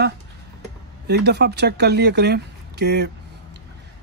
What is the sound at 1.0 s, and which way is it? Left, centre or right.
A man's voice, right.